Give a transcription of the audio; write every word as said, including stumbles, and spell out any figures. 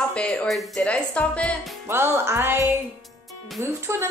It, or did I stop it? Well, I moved to another